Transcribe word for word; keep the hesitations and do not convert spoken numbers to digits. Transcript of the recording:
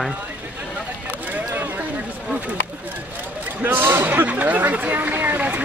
No. From down there, that's.